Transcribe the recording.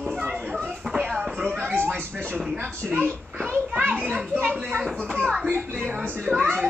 Throwback is my specialty. Actually, hindi lang doble, kundi triple ang celebration.